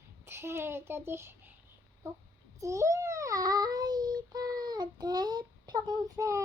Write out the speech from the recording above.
제자리 녹지 아이다 내 평생.